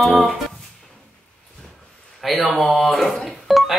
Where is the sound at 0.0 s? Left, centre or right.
Centre.